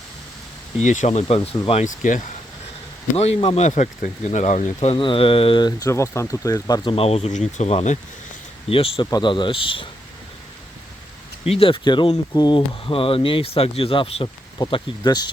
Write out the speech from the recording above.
I jesiony pensylwańskie. No i mamy efekty generalnie. Ten drzewostan tutaj jest bardzo mało zróżnicowany. Jeszcze pada deszcz. Idę w kierunku miejsca, gdzie zawsze po takich deszczach.